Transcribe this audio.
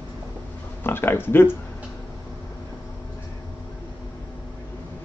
Nou, eens kijken wat hij doet.